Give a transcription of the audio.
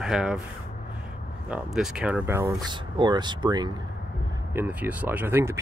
Have this counterbalance or a spring in the fuselage. I think the